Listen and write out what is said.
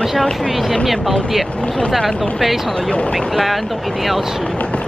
我现在要去一间面包店，听说在安东非常的有名，来安东一定要吃。